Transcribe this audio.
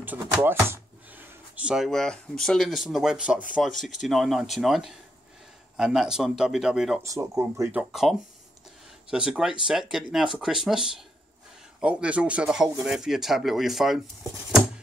To the price. So I'm selling this on the website for $569.99, and that's on www.slotgrandprix.com. So it's a great set. Get it now for Christmas. Oh, there's also the holder there for your tablet or your phone.